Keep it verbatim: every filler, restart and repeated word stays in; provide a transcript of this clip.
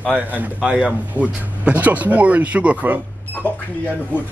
I and I am hood. That's just water and sugar, fam. Cockney and hood.